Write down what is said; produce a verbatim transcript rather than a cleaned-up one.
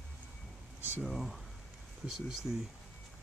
So this is the